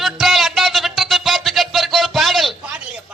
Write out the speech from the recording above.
விற்றால் அண்ணாந்து விட்டத்தை பார்த்து கேட்பதற்கு ஒரு பாடல். பாடலையப்பா.